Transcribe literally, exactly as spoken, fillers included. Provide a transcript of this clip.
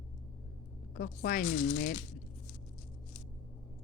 ก็ไขว้หนึ่งเม็ด